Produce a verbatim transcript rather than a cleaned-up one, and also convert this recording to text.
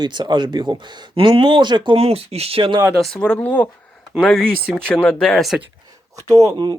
Аж бігом. Ну, може, комусь іще треба свердло на вісім чи на десять. Хто.